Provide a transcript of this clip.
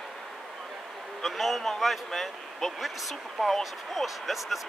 A normal life, man. But with the superpowers, of course. That's